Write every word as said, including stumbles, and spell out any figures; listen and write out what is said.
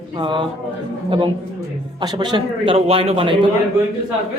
আহ, এবং আশেপাশে তারা ওয়াইনও বানাইতো।